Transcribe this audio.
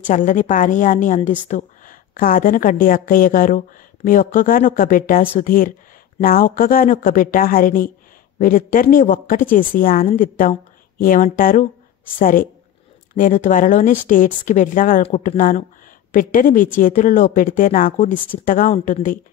చల్లని పానీయాన్ని అందిస్తూ. కాదనకండి అక్కయ్య గారు, మీ ఒక్కగానొక్క బిడ్డ సుధీర్, నా ఒక్కగానొక్క బిడ్డ హరిణి, వీళ్ళిద్దరినీ ఒక్కటి చేసి ఆనందిద్దాం. ఏమంటారు? సరే, నేను త్వరలోనే స్టేట్స్కి వెళ్ళాలనుకుంటున్నాను. బిడ్డని మీ చేతులలో పెడితే నాకు నిశ్చింతగా ఉంటుంది.